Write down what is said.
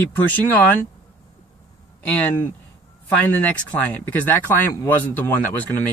Keep pushing on and find the next client, because that client wasn't the one that was going to make